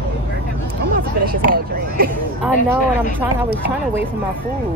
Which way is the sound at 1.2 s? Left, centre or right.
Right.